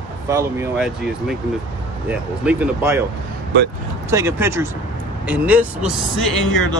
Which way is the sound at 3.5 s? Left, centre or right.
Right.